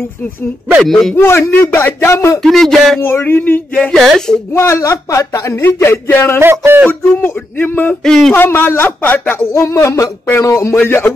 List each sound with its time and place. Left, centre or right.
0.8 s speech: centre
1.1 s speech: left
2.4 s speech: centre
3.0 s speech: left
3.9 s speech: centre
4.6 s speech: left
6.4 s speech: right
7.6 s speech: left
8.0 s speech: centre
8.3 s speech: left